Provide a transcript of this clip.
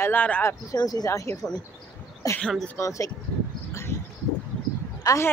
A lot of opportunities out here for me. I'm just going to take it. I